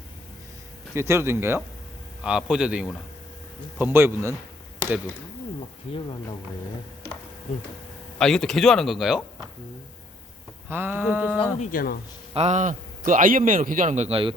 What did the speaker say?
이게 대로등인가요? 아, 보조등이구나. 범버에 붙는 대로등. 막 개조를 한다고 그래. 아, 이것도 개조하는 건가요? 아, 이건 또 싸구리잖아. 아, 그 아이언맨으로 개조하는 건가요?